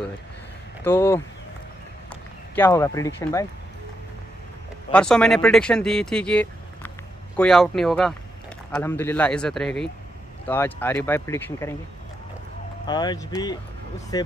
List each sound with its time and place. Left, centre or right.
0.8 s speech: centre
2.5 s speech: centre
4.9 s speech: centre
12.8 s speech: centre